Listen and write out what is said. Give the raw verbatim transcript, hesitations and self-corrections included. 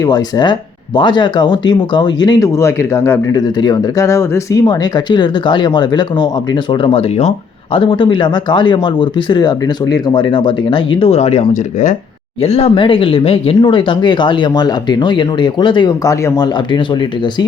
வாய்ஸை பாஜகவும் திமுகவும் இணைந்து உருவாக்கியிருக்காங்க அப்படின்றது தெரிய வந்திருக்கு. அதாவது சீமானே கட்சியிலிருந்து காளியம்மாளை விலக்கணும் அப்படின்னு சொல்கிற மாதிரியும், அது மட்டும் இல்லாமல் காளியம்மாள் ஒரு பிசுறு அப்படின்னு சொல்லியிருக்க மாதிரி தான் பார்த்தீங்கன்னா இந்த ஒரு ஆடியோ அமைஞ்சிருக்கு. எல்லா மேடைகள்லையுமே என்னுடைய தங்கையை காளியம்மாள் அப்படின்னும் என்னுடைய குலதெய்வம் காளியம்மாள் அப்படின்னு சொல்லிட்டு இருக்க.